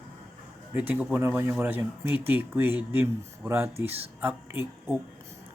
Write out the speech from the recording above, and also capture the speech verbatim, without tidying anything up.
Ulitin ko po naman yung orasyon. Miti, kwi, dim, uratis, ak, ik, uk.